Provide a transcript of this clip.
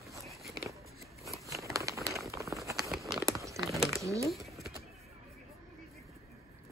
기다려야지.